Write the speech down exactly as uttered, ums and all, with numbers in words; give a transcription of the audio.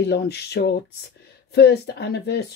Nylon shorts, first anniversary.